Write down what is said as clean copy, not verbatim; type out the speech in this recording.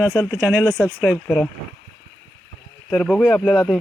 असाल तर चॅनेलला सबस्क्राईब करा. तर बघूया आपल्याला आता.